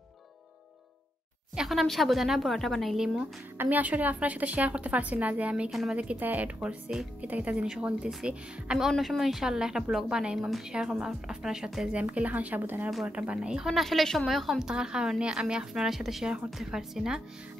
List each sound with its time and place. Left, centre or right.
1.7 s a woman's voice: centre
3.6 s a woman's voice: right
5.7 s a woman's voice: centre
6.1 s a woman's voice: right
8.2 s a woman's voice: centre
8.9 s a woman's voice: centre
11.9 s a woman's voice: right
13.3 s a woman's voice: centre
13.7 s a woman's voice: centre
14.7 s a woman's voice: centre